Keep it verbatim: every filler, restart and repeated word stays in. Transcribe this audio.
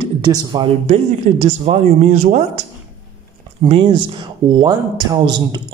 This value. Basically, this value means what? Means one thousand.